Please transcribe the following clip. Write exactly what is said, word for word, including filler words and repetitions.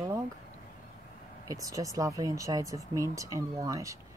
It's just lovely in shades of mint and white.